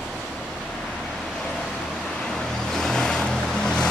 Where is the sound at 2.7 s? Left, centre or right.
Centre.